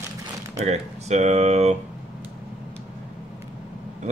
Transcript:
Okay, so it